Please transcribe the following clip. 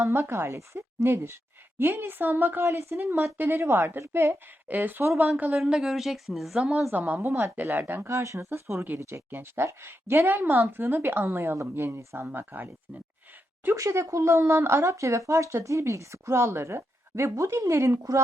Makalesi nedir? Yeni Lisan Makalesi'nin maddeleri vardır ve soru bankalarında göreceksiniz. Zaman zaman bu maddelerden karşınıza soru gelecek gençler. Genel mantığını bir anlayalım Yeni Lisan Makalesi'nin. Türkçe'de kullanılan Arapça ve Farsça dil bilgisi kuralları ve bu dillerin